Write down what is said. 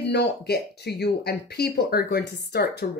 Not get to you, and people are going to start to